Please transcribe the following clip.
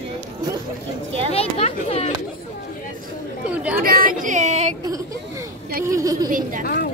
Hej, bacha. Chudáček. Já ti vyndat.